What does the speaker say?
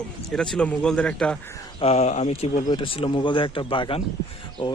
এটা ছিল মুঘলদের একটা, আমি কি বলবো, এটা ছিল মুঘলদের একটা বাগান। ও।